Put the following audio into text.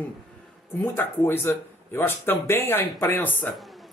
com muita coisa. Eu acho que também a imprensa